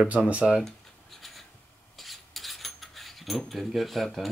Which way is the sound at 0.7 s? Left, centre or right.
Centre.